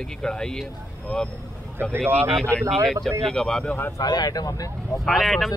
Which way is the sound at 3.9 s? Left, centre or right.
Left.